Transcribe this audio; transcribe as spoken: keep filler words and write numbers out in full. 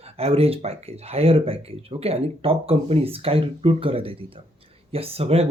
Average package, higher package, okay, आणि top companies काय recruit करत आहे तिथं, या सगळ्या.